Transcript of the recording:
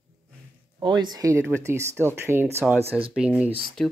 Always hated with these Stihl chainsaws has been these stupid